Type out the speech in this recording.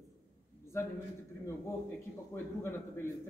U zadnjoj minuti primio gol, ekipa koja je druga na tabeli.